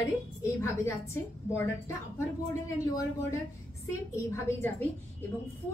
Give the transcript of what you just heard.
এইভাবে যাচ্ছে বর্ডারটা, upper border and lower border same এইভাবেই যাবে এবং ফুল।